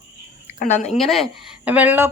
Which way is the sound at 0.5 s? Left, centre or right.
Left.